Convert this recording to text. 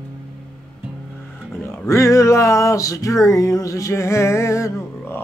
And I realized the dreams that you had were